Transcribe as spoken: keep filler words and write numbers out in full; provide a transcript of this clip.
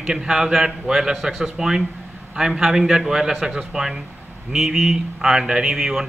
You can have that wireless access point. I am having that wireless access point Nivi and Nivi one.